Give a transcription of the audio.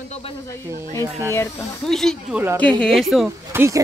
Es cierto. Uy, yo la ¿Qué es eso? ¿Y qué?